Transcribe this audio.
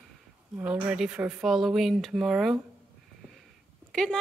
We're all ready for Halloween tomorrow. Good night.